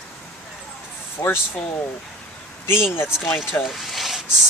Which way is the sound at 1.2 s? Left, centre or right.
Left.